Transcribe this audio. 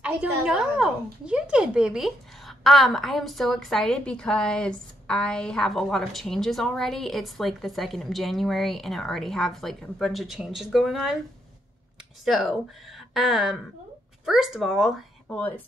I don't know. You did, baby. I am so excited because I have a lot of changes already. It's like the 2nd of January and I already have like a bunch of changes going on. So, first of all, well, it's